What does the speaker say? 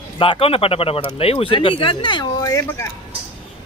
दाखव ना पटापटा पटा, लई उशीर करते. निघत नाही हो, हे बघा.